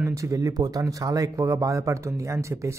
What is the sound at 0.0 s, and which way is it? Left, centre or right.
Speech, right.